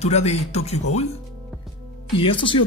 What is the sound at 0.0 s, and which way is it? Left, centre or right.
Speech, centre.